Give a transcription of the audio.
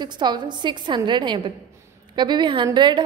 6600 है यहाँ पे। कभी भी 100।